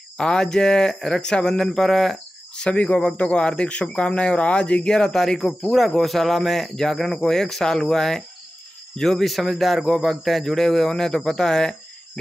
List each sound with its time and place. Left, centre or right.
0.2 s speech: centre
2.7 s speech: left